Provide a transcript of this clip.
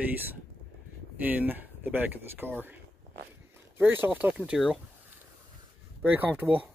Space in the back of this car. It's very soft touch material, very comfortable.